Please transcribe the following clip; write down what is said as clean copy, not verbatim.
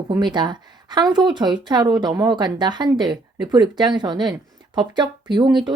봅니다. 항소 절차로 넘어간다 한들 리플 입장에서는 법적 비용이 또